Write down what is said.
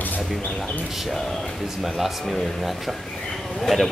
I'm having my lunch. This is my last meal in Nha Trang. Had a